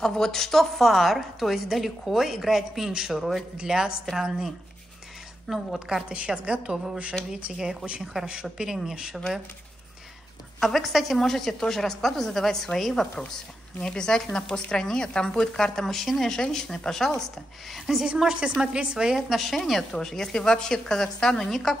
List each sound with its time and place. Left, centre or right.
0.0 s a woman's voice: centre
5.5 s a woman's voice: centre
8.0 s speech: centre
8.3 s a woman's voice: centre
10.6 s a woman's voice: centre
13.7 s a woman's voice: centre
18.0 s a woman's voice: centre
19.1 s a woman's voice: centre